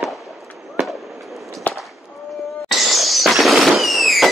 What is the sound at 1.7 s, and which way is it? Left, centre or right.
Fireworks, left.